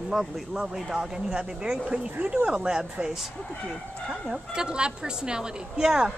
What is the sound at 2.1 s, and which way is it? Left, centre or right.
Speech, right.